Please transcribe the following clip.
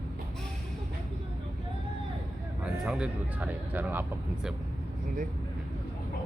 아니, 상대도 잘해. 잘하는 압박 좀 세고. 상대?